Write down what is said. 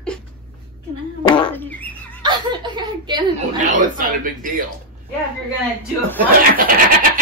Can I have my? Oh, now it's not a big deal. Yeah, if you're gonna do it once.